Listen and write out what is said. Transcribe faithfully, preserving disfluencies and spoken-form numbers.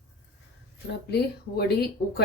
तर आपली वडी उकळ.